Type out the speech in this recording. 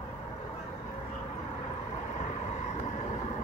(no speech)